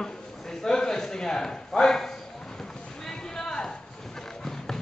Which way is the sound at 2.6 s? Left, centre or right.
Centre.